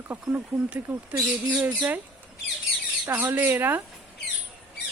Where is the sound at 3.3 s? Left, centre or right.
Right.